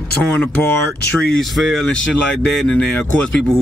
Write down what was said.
Torn apart, trees fell and shit like that. And then of course people who